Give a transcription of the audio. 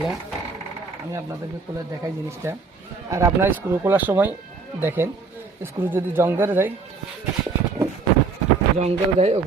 আমি আপনাদেরকে খুলে দেখাই জিনিসটা। আর আপনার স্ক্রু খোলার সময় দেখেন, স্ক্রু যদি জং ধরে যায়।